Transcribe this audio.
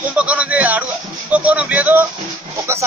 కుంభకోణం లేదు. ఒకసారి.